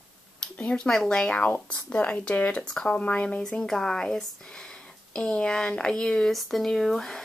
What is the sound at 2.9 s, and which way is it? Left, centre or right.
Speech, left.